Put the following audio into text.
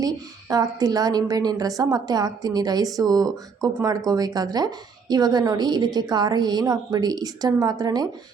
ಹಾಕ್ತಿಲ್ಲ ನಿಂಬೆಹಣ್ಣಿನ ರಸ, ಮತ್ತೆ ಹಾಕ್ತೀನಿ ರೈಸು ಕುಕ್ ಮಾಡ್ಕೋಬೇಕಾದ್ರೆ. ಇವಾಗ ನೋಡಿ, ಇದಕ್ಕೆ ಖಾರ ಏನು ಹಾಕ್ಬೇಡಿ, ಇಷ್ಟನ್ನು ಮಾತ್ರನೇ.